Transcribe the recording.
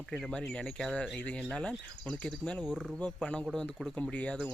அப்படின்ற மாதிரி நினைக்காத. இது என்னால் உனக்கு இதுக்கு மேலே ஒரு ரூபா பணம் கூட வந்து கொடுக்க முடியாது.